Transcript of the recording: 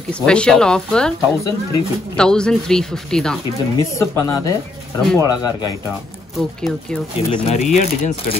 Special offer. 1350. 1350 தான். இது miss பண்ணாதே, ரொம்ப அழகா இருக்கு item. Okay okay okay. இதுல நிறைய டிசைன்ஸ் கிடைக்கும்.